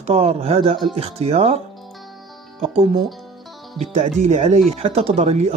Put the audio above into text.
أختار هذا الاختيار، أقوم بالتعديل عليه حتى تظهر لي.